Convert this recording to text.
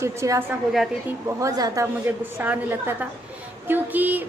चिड़चिड़ा सा हो जाती थी, बहुत ज़्यादा मुझे गुस्सा आने लगता था, क्योंकि।